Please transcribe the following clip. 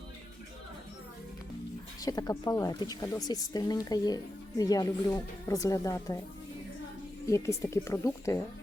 Ще така палеточка досить стильненька є. Я люблю розглядати якісь такі продукти.